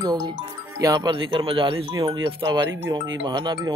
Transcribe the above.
होगी। यहाँ पर ज़िक्र मजालिस भी होंगी, हफ्तावारी भी होंगी, महाना भी होंगी।